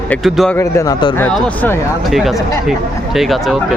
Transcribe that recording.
একটু দোয়া করে দেন আতর ভাই। অবশ্যই। ঠিক আছে, ঠিক আছে, ওকে।